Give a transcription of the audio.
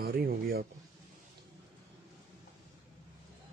रही होंगी आपको।